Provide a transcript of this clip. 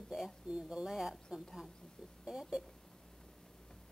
Ask me in the lab sometimes, is this magic?